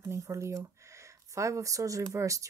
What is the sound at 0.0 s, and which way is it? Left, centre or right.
A woman's voice, right.